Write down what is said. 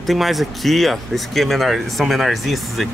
Tem mais aqui, ó. Esse aqui é menor, são menorzinhos esses aqui.